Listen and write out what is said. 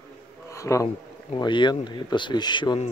Храм военный, посвященный.